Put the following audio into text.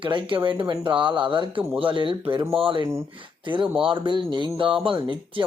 கிடைக்க வேண்டும் என்றால் அதற்கு முதலில் பெருமாளின் திருமார்பில் நீங்காமல் நித்திய